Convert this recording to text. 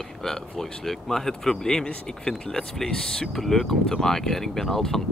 Vlogs leuk. Maar het probleem is, ik vind Let's Play super leuk om te maken. En ik ben altijd van